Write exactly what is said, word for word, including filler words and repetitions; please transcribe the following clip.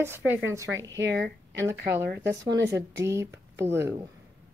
This fragrance right here and the color, this one is a deep blue.